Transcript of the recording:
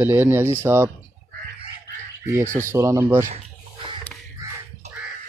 दलेर नियाज़ी साहब, ये 116 नंबर।